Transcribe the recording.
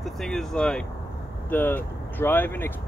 The thing is, like, the driving.